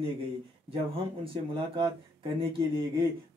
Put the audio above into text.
गए। जब हम उनसे मुलाकात करने के लिए गए।